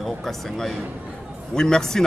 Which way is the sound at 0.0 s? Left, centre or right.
Centre.